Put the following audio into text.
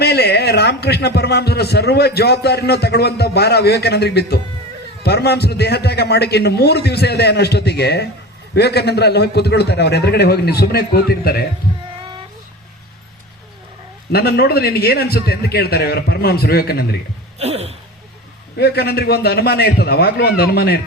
ಆಮೇಲೆ ರಾಮಕೃಷ್ಣ ಪರಮಹಂಸರ ಸರ್ವ ಜವಾಬ್ದಾರಿನೂ ತಗೊಳ್ಳುವಂತ ಭಾರ ವಿವೇಕಾನಂದರಿಗೆ ಬಿತ್ತು. ಪರಮಹಂಸರು ದೇಹತ್ಯಾಗ ಮಾಡೋಕೆ ಇನ್ನು 3 ದಿವಸ ಇದೆ ಅನ್ನೋಷ್ಟೊತ್ತಿಗೆ ವಿವೇಕಾನಂದ್ರ ಅಲ್ಲಿ ಹೋಗಿ ಕೂತ್ಕೊಳ್ತಾರೆ. ಅವ್ರ ಎದುರುಗಡೆ ಹೋಗಿ ನೀವು ಸುಮ್ಮನೆ ಕೂತಿರ್ತಾರೆ. ನನ್ನನ್ನು ನೋಡಿದ್ರೆ ನಿನ್ಗೆ ಏನ್ ಅನ್ಸುತ್ತೆ ಅಂತ ಕೇಳ್ತಾರೆ ಇವರ ಪರಮಹಂಸರು ವಿವೇಕಾನಂದರಿಗೆ. ವಿವೇಕಾನಂದರಿಗೆ ಒಂದು ಅನುಮಾನ ಇರ್ತದೆ, ಅವಾಗ್ಲೂ ಒಂದು ಅನುಮಾನ ಇರ್ತದೆ.